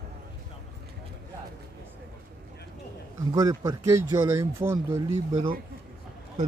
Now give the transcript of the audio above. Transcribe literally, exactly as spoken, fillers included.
Ancora il parcheggio là in fondo è libero.